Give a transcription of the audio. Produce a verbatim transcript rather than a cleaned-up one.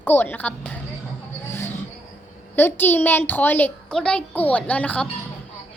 โกรธนะครับ แล้ว G-Man Toilet ก็ได้โกรธแล้วนะครับ